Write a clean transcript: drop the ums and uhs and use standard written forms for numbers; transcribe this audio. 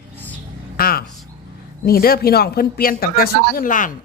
นี่เด้อพี่น้องเพิ่นเปลี่ยนตั้งแต่ชุดเงินล้าน